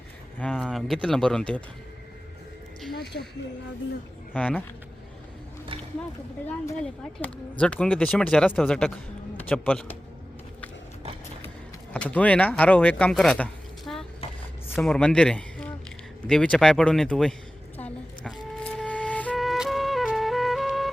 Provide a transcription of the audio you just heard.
हां, घेतील ना भरून ते आता. चपली लागलं. हां ना. माझे कपडे घाण झाले पाठव. झटकून घेते सिमेंटच्या रस्त्यावर झटक चप्पल. आता तू आहे ना, अरे एक काम कर आता. हा. समोर मंदिर आहे. हा. देवीच्या पाय पडून येतो वय. चालेल. हां.